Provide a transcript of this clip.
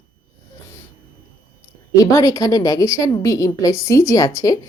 এবার এখানে negation B imply C যে আছে,